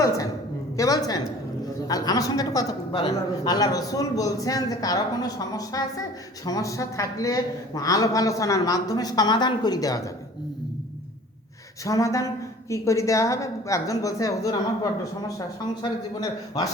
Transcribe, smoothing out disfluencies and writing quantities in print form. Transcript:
বলছেন? কে বলছেন? আমার সঙ্গে একটু কথা বলেন। আল্লাহ রসুল বলছেন যে কারো কোনো সমস্যা আছে, সমস্যা থাকলে আলাপ আলোচনার মাধ্যমে সমাধান করে দেওয়া যাবে। সমাধান কি করে দেওয়া হবে? একজন বলছে হুজুর আমার বড্ড সমস্যা, সংসার জীবনের।